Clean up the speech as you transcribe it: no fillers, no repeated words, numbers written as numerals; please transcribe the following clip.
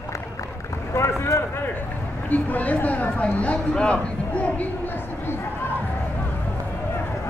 Νικολέτα Ραφαηλάκη του Αθλητικού Ομίλου Λασιθίου.